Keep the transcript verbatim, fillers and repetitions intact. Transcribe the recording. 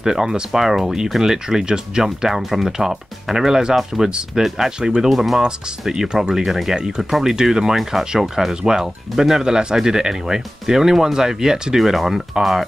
That on the spiral you can literally just jump down from the top. And I realized afterwards that actually with all the masks that you're probably going to get, you could probably do the minecart shortcut as well. But nevertheless, I did it anyway. The only ones I've yet to do it on are